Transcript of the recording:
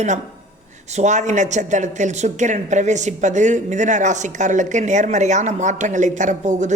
சுவாதி நட்சத்திரத்தில் சுக்கிரன் பிரவேசிப்பது மிதுன ராசிக்காரர்களுக்கு நேர்மறையான மாற்றங்களை தரப்போகுது.